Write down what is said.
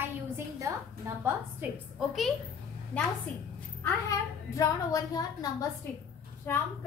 By using the number strips. Okay. Now see, I have drawn over here number strip from